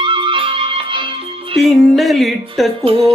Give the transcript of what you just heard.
பின்னலிட்ட.